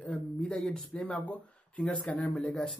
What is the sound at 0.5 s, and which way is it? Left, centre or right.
Speech, centre.